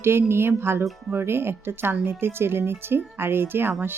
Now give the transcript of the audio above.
নিয়ে ভালো করে একটা চালনিতে চেলে নিচ্ছি। আর এই যে আমার